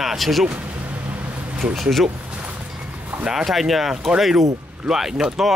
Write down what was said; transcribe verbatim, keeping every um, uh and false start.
Sử dụng, chủ sử dụng. Đá thanh có đầy đủ loại nhỏ to.